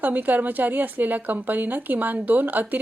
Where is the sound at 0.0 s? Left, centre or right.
Right.